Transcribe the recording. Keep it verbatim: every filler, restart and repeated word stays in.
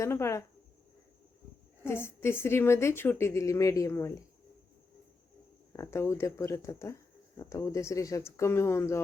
ना बाळा? तिस तिसरीमध्ये छोटी दिली, मीडियमवाली. आता उद्या परत, आता आता उद्या श्रेषाचं कमी होऊन जावं.